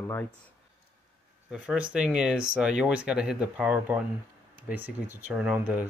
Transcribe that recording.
Lights. The first thing is you always got to hit the power button basically to turn on the